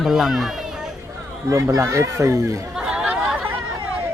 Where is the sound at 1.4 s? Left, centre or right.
Right.